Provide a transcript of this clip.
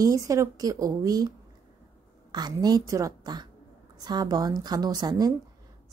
새롭게 5위 안에 들었다. 4번 간호사는.